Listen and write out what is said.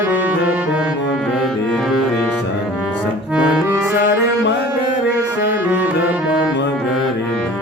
ની ધ પ મ ગ રે ગ રે સા ની સા પ ની સા રે મ ગ રે સા ની ધ પ મ ગ રે.